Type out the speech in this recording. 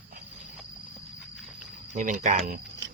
นี่เป็นการ